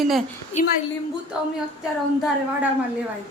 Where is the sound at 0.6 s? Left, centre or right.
Left.